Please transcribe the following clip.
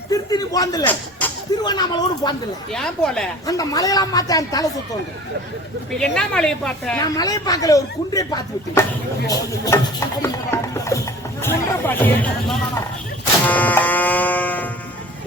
திருத்தணி போனதில்ல, திருவண்ணாமலையோடு போனதில்ல. ஏன் போல? அந்த மலையெல்லாம் பார்த்தா என் தலை சுத்தம். இப்ப என்ன மலையை பார்த்த? நான் மலையை பார்க்கல, ஒரு குன்றை பார்த்து விட்டேன். குன்ற பாட்டியே.